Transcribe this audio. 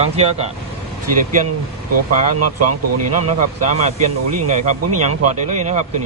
บางเที่ยก็สิได้เปลี่ยนตัวฝาน็อต2ตัวนี้นำนะครับ สามารถเปลี่ยน O-ring ได้ครับบ่มีหยังถอดได้เลยนะครับตัวนี้